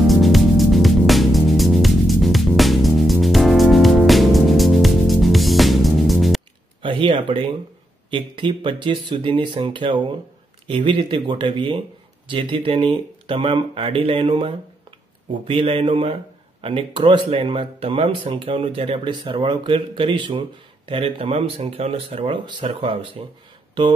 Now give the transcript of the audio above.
અહીં આપણે 1થી 25 સુધીની સંખ્યાઓ એવી રીતે ગોઠવીએ જેથી તેની તમામ આડી લાઈનોમાં, ઊભી લાઈનોમાં અને ક્રોસ લાઇનમાં તમામ સંખ્યાઓનો જ્યારે આપણે સરવાળો કરીશું ત્યારે તમામ સંખ્યાઓનો સરવાળો સરખો આવશે. તો